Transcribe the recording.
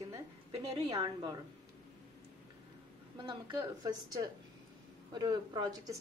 പിന്നെ ഒരു യാൺ ബോളും. അപ്പം നമുക്ക് ഫസ്റ്റ് ഒരു പ്രോജക്റ്റ്.